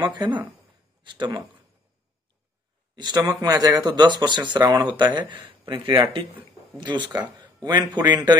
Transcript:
है ना, stomach, stomach में आ जाएगा तो 10% स्रावण होता है पैंक्रियाटिक जूस का। When food enter